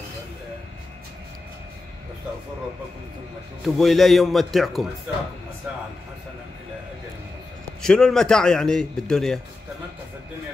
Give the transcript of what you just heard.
واستغفروا ربكم ثم توبوا إليه يمتعكم. يمتعكم متاعا حسنا إلى أجل مسمى. شنو المتاع يعني بالدنيا؟ التمتع في الدنيا.